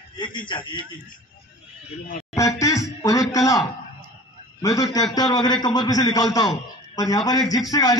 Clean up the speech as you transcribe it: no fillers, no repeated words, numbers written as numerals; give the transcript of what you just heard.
1 inch आती, 1 inch. Practice और एक कला। मैं तो ट्रैक्टर वगैरह कमर पे से निकालता हूँ, पर यहाँ पर एक जीप से गाड़ी।